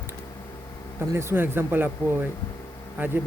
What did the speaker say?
તમને શું એક્ઝામ્પલ આપવું હોય આજે?